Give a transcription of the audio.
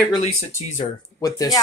Release a teaser with this.